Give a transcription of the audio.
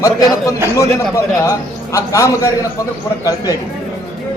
ಮತ್ತೇನಪ್ಪ ಅಂದ್ರೆ, ಇನ್ನೊಂದೇನಪ್ಪ ಅಂದ್ರೆ, ಆ ಕಾಮಗಾರಿ ಏನಪ್ಪ ಅಂದ್ರೆ ಪೂರ ಕಳಪೆ ಆಗಿದೆ.